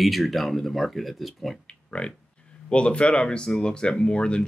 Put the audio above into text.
Major down in the market at this point. Right. Well, the Fed obviously looks at more than